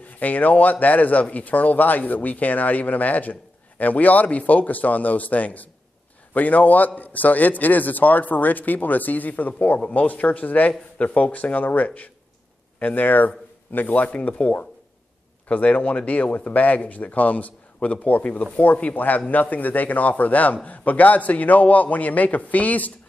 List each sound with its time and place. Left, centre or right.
0.2 s a man's voice: left
9.8 s speech: left
10.0 s a man's voice: left